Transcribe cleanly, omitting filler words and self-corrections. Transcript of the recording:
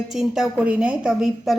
চিন্তাও করি নাই। তবে ইফতার।